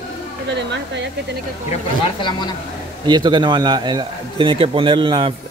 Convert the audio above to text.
Y lo demás está allá que tiene que Quiero probársela, mona. Y esto que no va en la, tiene que ponerle en la...